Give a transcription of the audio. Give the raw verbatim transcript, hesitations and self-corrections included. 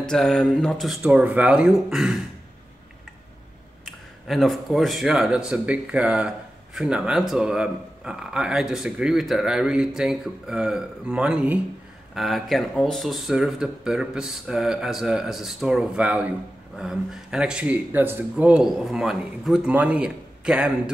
Um, not to store value. And of course, yeah, that's a big uh, fundamental. Um, I, I disagree with that. I really think uh, money uh, can also serve the purpose uh, as a, as a store of value. Um, and actually, that's the goal of money. Good money can do.